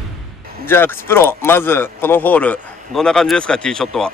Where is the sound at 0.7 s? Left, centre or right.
Centre.